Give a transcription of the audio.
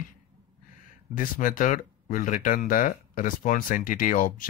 This method will return the response entity object.